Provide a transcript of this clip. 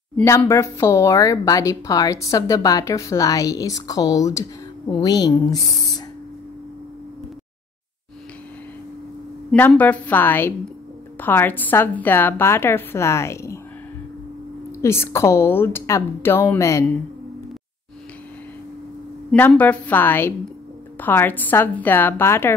Number 4 body parts of the butterfly is called wings. Number 5 parts of the butterfly is called abdomen. Number 5 parts of the butterfly.